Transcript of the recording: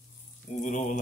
Move it over.